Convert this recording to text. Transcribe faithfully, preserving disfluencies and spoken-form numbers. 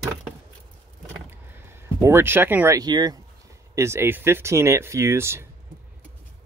What we're checking right here is a fifteen amp fuse.